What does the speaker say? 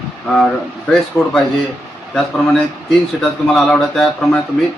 Dress code पाहिजे. त्याचप्रमाणे तीन सीटाचं तुम्हाला अलाउड आहे, त्याप्रमाणे तुम्ही.